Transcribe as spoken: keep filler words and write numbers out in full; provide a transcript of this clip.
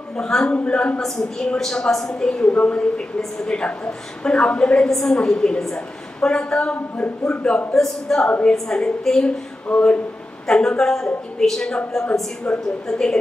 लहान मुलांपासून, तीन वर्षापासून ते योगामध्ये, फिटनेसमध्ये टाकतात, पण आपल्याकडे तसं नाही केलं जात. पण आता भरपूर डॉक्टरसुद्धा अवेअर झाले. ते त्यांना कळालं की पेशंट आपला कन्सीव्ह करतोय, तर ते.